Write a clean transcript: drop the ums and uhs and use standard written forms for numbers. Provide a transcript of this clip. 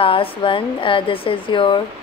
Class 1. This is your